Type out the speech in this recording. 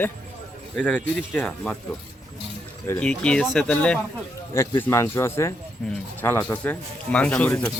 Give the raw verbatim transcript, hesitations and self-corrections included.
এই জায়গায় তিরিশ টাকা মাত্র। এই কি কি আছে তাহলে? এক পিস মাংস আছে, হুম সালাদ আছে, মাংস। কাঁচামরিচ আছে।